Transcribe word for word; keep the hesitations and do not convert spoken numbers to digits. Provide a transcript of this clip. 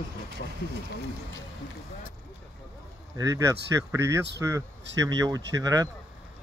Ребят, всех приветствую, всем я очень рад.